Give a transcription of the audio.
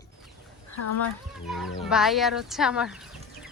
আমার ভাই আর হচ্ছে আমার।